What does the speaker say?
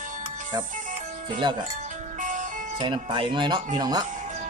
ครับ เสร็จแล้วก็ ใส่น้ำปลาอีกหน่อยเนาะพี่น้องเนาะ